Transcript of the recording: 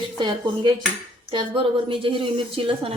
तयार करून घ्यायची. त्याचबरोबर मी जे हिरवी मिरची, लसण.